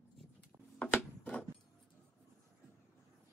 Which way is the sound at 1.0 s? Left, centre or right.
Left.